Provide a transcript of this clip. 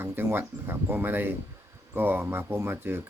างจังหวัดนะครับ ก็ไม่ได้ ก็มาพบมาเจอ